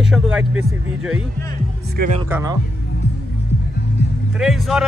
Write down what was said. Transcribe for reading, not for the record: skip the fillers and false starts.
Deixando o like pra esse vídeo aí, se inscrevendo no canal. 3 horas.